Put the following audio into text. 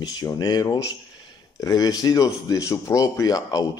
Misioneros, revestidos de su propia